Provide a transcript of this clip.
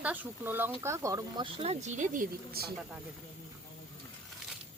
শুকনো লঙ্কা, গরম মশলা, জিরে দিয়ে দিচ্ছি।